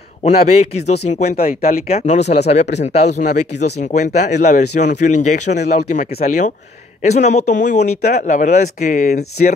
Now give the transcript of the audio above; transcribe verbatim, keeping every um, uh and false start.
Una B X doscientos cincuenta de Italika, no nos las había presentado, es una B X doscientos cincuenta, es la versión Fuel Injection, es la última que salió. Es una moto muy bonita, la verdad es que en cierta